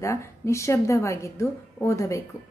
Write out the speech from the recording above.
ನಿಶ್ಶಬ್ದವಾಗಿದ್ದು ಓದಬೇಕು.